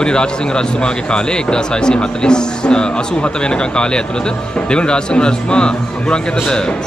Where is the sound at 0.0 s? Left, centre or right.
Left.